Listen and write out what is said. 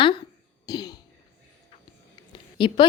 இப்போ